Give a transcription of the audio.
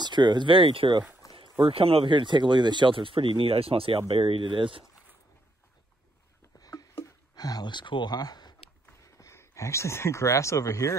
It's true. It's very true. We're coming over here to take a look at the shelter. It's pretty neat. I just want to see how buried it is. Looks cool, huh? Actually, the grass over here